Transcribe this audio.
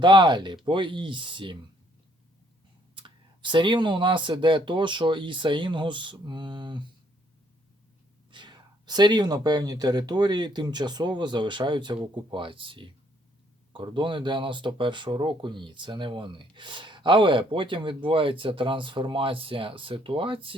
Далі, по Ісі. Все рівно у нас іде то, що Іса Інгус. Все рівно певні території тимчасово залишаються в окупації. Кордони 91-го року ні, це не вони. Але потім відбувається трансформація ситуації.